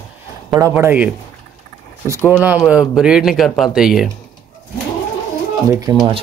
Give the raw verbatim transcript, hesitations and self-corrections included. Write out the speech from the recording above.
पड़ा पड़ा ये, उसको ना ब्रीड नहीं कर पाते ये। देखिए माशा।